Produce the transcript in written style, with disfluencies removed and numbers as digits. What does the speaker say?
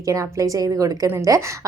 Apply ചെയ്ത് കൊടുക്കുന്നുണ്ട്.